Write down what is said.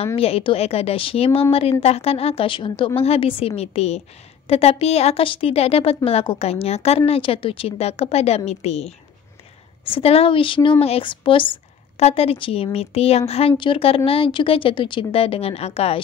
Yaitu Ekadashi, memerintahkan Akash untuk menghabisi Miti. Tetapi Akash tidak dapat melakukannya karena jatuh cinta kepada Miti. Setelah Wisnu mengekspos Chatterjee, Miti yang hancur karena juga jatuh cinta dengan Akash.